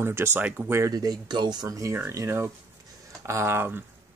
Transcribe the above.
Of just like, where do they go from here, you know?